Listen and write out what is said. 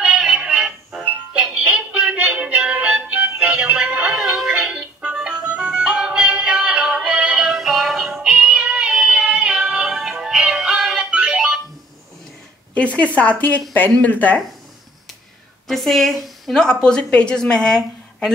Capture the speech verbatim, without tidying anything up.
इसके साथ ही एक पेन मिलता है, जैसे you know opposite pages में है। एंड।